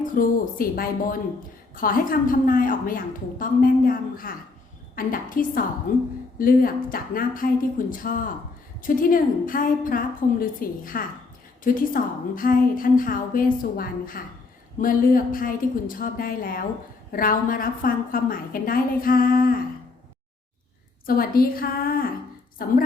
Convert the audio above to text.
ครู4ใบบน ขอให้คำทำนายออกมาอย่างถูกต้องแม่นยำค่ะ อันดับที่ 2 เลือกจากหน้าไพ่ที่คุณชอบ ชุดที่ 1 ไพ่พระพรหมฤาษีค่ะ ชุดที่ 2 ไพ่ท่านท้าวเวสสุวรรณค่ะ เมื่อเลือกไพ่ที่คุณชอบได้แล้ว เรามารับฟังความหมายกันได้เลยค่ะ สวัสดีค่ะสำหรับ